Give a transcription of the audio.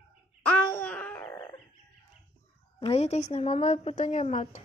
You taste na. Mama will put on your mouth.